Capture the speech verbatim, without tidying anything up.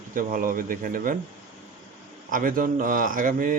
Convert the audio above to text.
ভালোভাবে দেখে নেবেন। আবেদন আগামী।